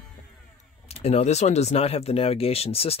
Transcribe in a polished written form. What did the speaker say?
And now this one does not have the navigation system.